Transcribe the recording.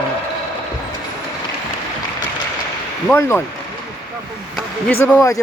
0-0. Не забывайте.